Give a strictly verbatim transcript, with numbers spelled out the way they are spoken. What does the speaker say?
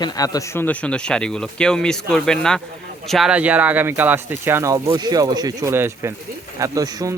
এত সুন্দর সুন্দর শাড়িগুলো কেউ মিস করবেন না। যারা যারা আগামীকাল আসতে চান, অবশ্যই অবশ্যই চলে আসবেন। এত সুন্দর।